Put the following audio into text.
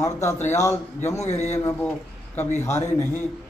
Harda त्रियाल Jammu area में वो कभी हारे नहीं।